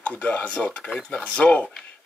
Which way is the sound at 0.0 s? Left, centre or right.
Left.